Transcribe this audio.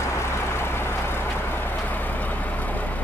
(no speech)